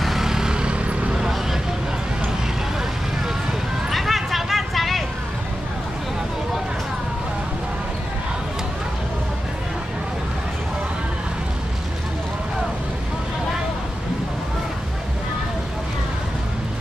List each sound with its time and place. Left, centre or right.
0.0 s vehicle: centre; by 0.9 s right
1.1 s vehicle: centre
3.9 s a sound: centre